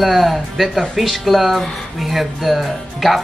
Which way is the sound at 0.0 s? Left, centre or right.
Centre.